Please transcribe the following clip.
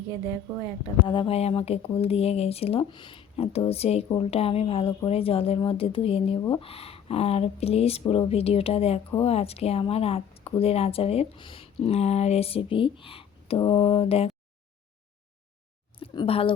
দেখো একটা দাদাভাই আমাকে কুল দিয়ে গেছিলো, তো সেই কুলটা আমি ভালো করে জলের মধ্যে ধুয়ে নেব। আর প্লিজ পুরো ভিডিওটা দেখো আজকে আমার কুলের আচারের রেসিপি। তো দেখ ভালো।